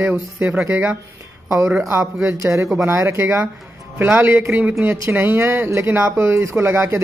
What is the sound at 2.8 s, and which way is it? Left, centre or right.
A man's voice, right.